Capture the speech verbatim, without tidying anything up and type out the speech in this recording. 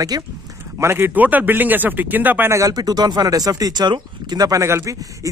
మనకి మనకి total building SFT కింద పైన కలిపి two thousand five hundred S F T ఇచ్చారు కింద పైన కలిపి.